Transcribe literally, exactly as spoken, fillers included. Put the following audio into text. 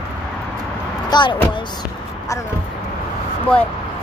Thought it was. I don't know. But.